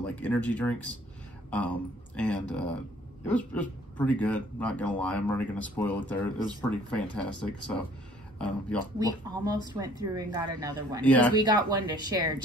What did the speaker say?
Like energy drinks. It was pretty good. I'm not gonna lie, I'm already gonna spoil it there. It was pretty fantastic. So, yeah. We almost went through and got another one. Yeah. We got one to share.